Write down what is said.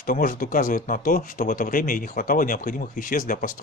Что может указывать на то, что в это время ей не хватало необходимых веществ для постройки.